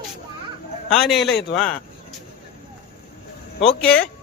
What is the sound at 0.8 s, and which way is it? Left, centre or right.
Speech, centre.